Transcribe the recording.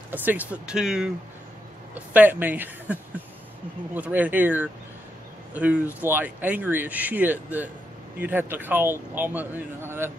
A 6'2" fat man with red hair who's like angry as shit that you'd have to call almost, you know,